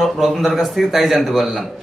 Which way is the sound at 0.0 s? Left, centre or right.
Centre.